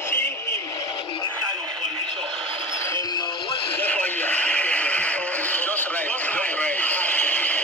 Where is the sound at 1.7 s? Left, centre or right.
Right.